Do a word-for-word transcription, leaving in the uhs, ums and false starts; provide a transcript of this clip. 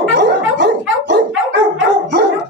(no speech)